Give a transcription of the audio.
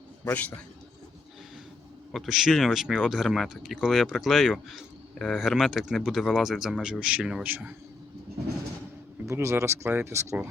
Бачите? От ущільнювач мій, от герметик. І коли я приклею, герметик не буде вилазити за межі ущільнювача. Буду зараз клеїти скло.